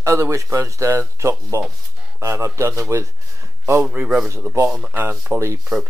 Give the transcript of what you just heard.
Other wishbones down top and bottom, and I've done them with ordinary rubbers at the bottom and polypropylene.